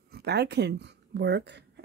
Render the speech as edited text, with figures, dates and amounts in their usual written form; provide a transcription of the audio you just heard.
That can work.